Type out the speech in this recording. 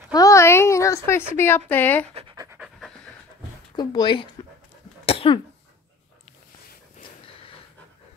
Hi, you're not supposed to be up there. Good boy.